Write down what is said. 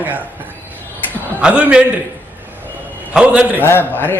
ಅದು ಮೇನ್ರಿ, ಹೌದಲ್ರಿ? ಭಾರಿ.